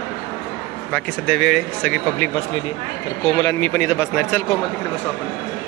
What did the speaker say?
बाकी सध्या वेळ आहे, सगळी पब्लिक बसलेली आहे. तर कोमल आणि मी पण इथं बसणार. चल कोमल, तिकडे बसू आपण.